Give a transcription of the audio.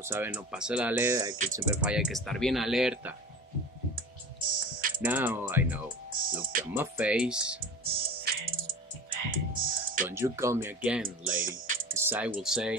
Sabe, no pasa la ley, aquí siempre falla, hay que estar bien alerta. Now I know, look at my face. Don't you call me again, lady, 'cause I will say.